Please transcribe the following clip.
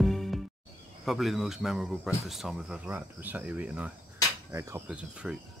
Probably the most memorable breakfast time we've ever had. We sat here eating our egg hoppers and fruit.